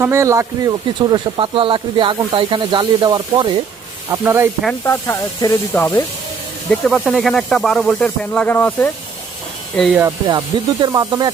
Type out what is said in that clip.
প্রথমে লাকড়ি, কিছু পাতলা লাকড়ি দিয়ে আগুনটা এখানে জ্বালিয়ে দেওয়ার পরে আপনারা এই ফ্যানটা ছেড়ে দিতে হবে। দেখতে পাচ্ছেন এখানে একটা 12 ভোল্টের ফ্যান লাগানো আছে। এই বিদ্যুতের মাধ্যমে।